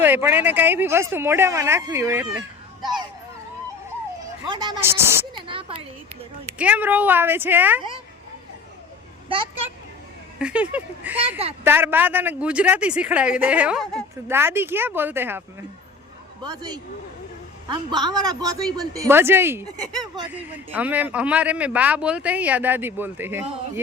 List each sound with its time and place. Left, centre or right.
0.0 s speech: centre
4.4 s speech: centre
5.5 s a sound: centre
6.6 s a man's voice: centre
10.3 s a man's voice: centre